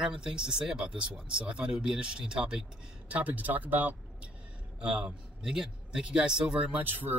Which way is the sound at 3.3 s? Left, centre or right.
Right.